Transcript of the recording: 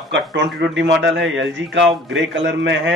आपका 2020 मॉडल है, LG का, ग्रे कलर में है।